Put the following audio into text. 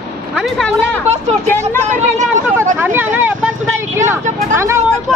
आमी सांगला केन्ना तरी तेंकां आमचो आमी हांगा येवपाक सुद्दां इकिना हांगा.